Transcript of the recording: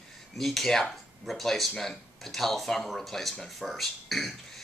Kneecap replacement, patellofemoral replacement first.